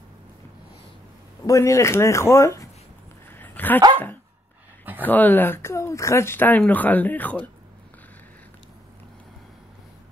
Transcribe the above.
בוא נלך לאכול. 1, 2. כל הכבוד. 1, 2 נוכל לאכול.